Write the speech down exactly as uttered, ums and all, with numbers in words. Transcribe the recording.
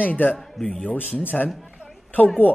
内的旅游行程，透过。